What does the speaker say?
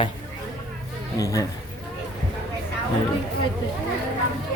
Hi.